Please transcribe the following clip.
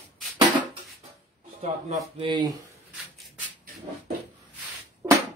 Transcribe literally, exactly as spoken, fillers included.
Starting up the